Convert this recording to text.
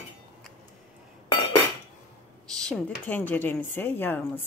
Şimdi tenceremize yağımızı